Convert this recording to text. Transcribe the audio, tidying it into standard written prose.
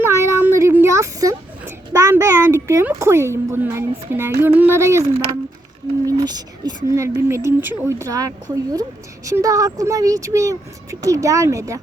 Hayranlarım yazsın. Ben beğendiklerimi koyayım bunların ismine. Yorumlara yazın, ben miniş isimleri bilmediğim için uydurarak koyuyorum. Şimdi aklıma hiçbir fikir gelmedi.